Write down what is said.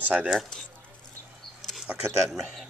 Side there. I'll cut that.